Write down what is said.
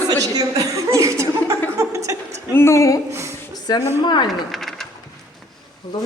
Нігтем ходять. Ну, все нормально. Головне,